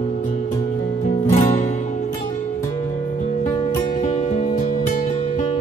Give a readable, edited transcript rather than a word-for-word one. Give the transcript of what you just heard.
(no speech)